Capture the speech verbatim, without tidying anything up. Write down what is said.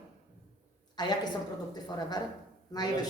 A jakie są produkty Forever? Najwyższe.